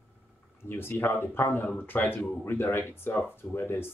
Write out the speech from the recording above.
You see how the panel will try to redirect itself to where there's